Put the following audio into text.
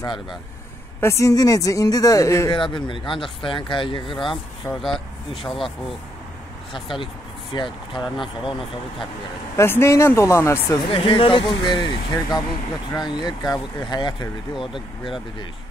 Bəli, bəli. Bəs indi necə? İndi də İndi verə bilmirik. Ancaq stoyankaya yığıram, sonra da inşallah bu xəstəlik qutarandan sonra ondan sonra təhvil verəcəm. Bəs nə ilə dolanırsınız? Elə her qəbul veririk. Her qəbul götürən yer qəbul həyət evidir, orada verə bilirik.